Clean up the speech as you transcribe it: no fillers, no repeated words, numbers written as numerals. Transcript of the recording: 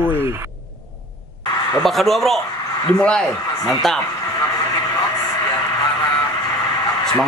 Babak kedua, bro, dimulai. Mantap. Semangat.